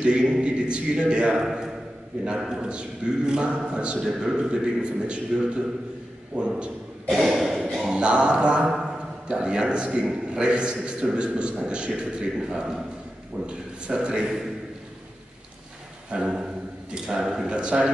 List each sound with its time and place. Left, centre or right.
0.0 s a man's voice: centre
1.4 s a man's voice: centre
4.0 s a man's voice: centre
6.3 s a man's voice: centre
7.1 s a sound: centre
7.9 s a man's voice: centre
16.1 s speech: centre